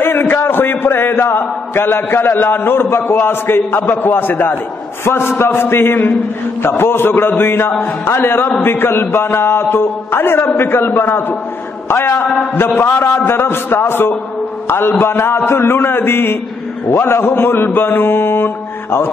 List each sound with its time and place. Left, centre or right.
0.0 s a man's voice: left